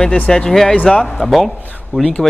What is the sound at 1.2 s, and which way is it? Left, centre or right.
Speech, centre.